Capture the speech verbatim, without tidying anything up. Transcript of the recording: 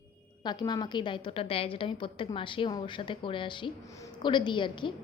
কাকিমা আমাকে এই দায়িত্বটা দেয়, যেটা আমি প্রত্যেক মাসেই অমাবস্যাতে করে আসি, করে দিই আর কি।